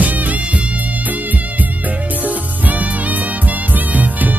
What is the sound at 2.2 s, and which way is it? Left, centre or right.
Music, right.